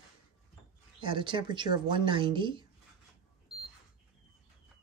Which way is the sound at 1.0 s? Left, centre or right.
Centre.